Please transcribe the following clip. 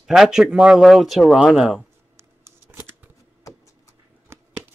Patrick Marleau, Toronto.